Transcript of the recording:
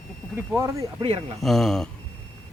இப்படி போகிறது, அப்படி இறங்கலாம். ஆ.